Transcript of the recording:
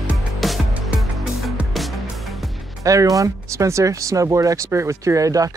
Hey everyone, Spencer, snowboard expert with Curate.